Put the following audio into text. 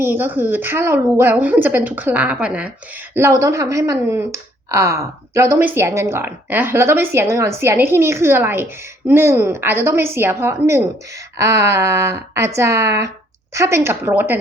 ก็คือถ้าเรารู้แล้วว่ามันจะเป็นทุกขลาภอะนะเราต้องทำให้มัน เราต้องไปเสียเงินก่อนนะเราต้องไปเสียเงินก่อนเสียในที่นี้คืออะไรหนึ่งอาจจะต้องไปเสียเพราะหนึ่ง อาจจะ ถ้าเป็นกับรถอะ